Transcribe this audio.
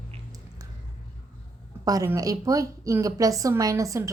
பாருங்கள், இப்போ இங்கே ப்ளஸ்ஸு மைனஸுன்ற.